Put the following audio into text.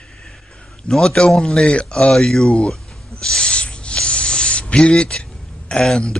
Not only are you spirit and